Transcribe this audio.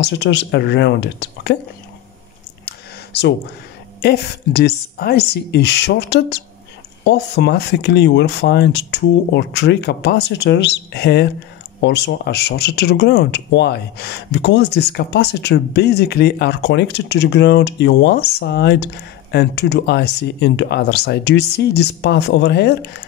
Capacitors around it. Okay, so if this IC is shorted, automatically you will find two or three capacitors here also are shorted to the ground. Why? Because this capacitor basically are connected to the ground in one side and to the IC in the other side. Do you see this path over here?